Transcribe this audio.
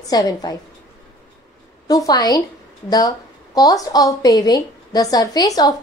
75. To find the cost of paving the surface of